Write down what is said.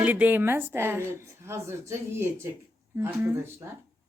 Eli değmez de. Evet, hazırca yiyecek arkadaşlar.